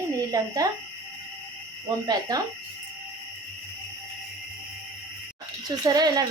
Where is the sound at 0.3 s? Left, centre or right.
Centre.